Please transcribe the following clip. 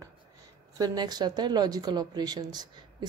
फिर नेक्स्ट आता है लॉजिकल ऑपरेशंस।